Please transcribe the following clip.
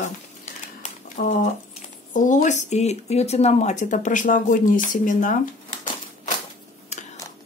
Лось и Ютина мать. Это прошлогодние семена.